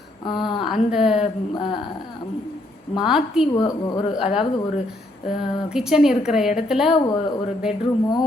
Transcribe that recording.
அந்த மாற்றி ஒரு, அதாவது ஒரு கிச்சன் இருக்கிற இடத்துல ஒரு பெட்ரூமோ.